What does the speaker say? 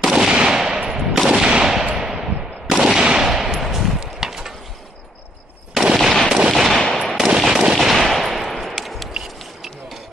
No.